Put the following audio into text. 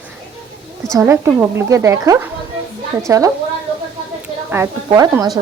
তো চলো একটু ভোগলুকে দেখো। তো চলো আর একটু পরে তোমার সাথে।